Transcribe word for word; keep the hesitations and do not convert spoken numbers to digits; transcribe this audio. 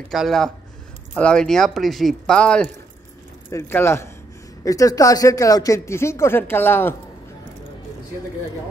Cerca a la, a la avenida principal, cerca a la, esta está cerca de la ochenta y cinco, cerca a la...